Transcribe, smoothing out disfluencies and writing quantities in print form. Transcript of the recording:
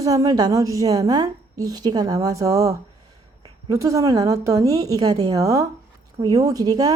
3을 나눠주셔야만 이 길이가 나와서 루트 3을 나눴더니 2가 돼요. 그럼 요 길이가